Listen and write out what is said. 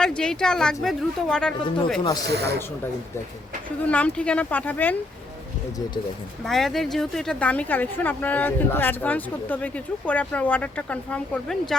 যেইটা লাগবে দ্রুত অর্ডার করতে হবে। নতুন আসছে কালেকশনটা কিন্তু দেখেন। শুধু নাম ঠিকানা পাঠাবেন। এই যে এটা দেখেন। ভাইয়াদের যেহেতু এটা দামি কালেকশন, আপনারা কিন্তু অ্যাডভান্স করতে হবে কিছু করে আপনার অর্ডারটা কনফার্ম করবেন।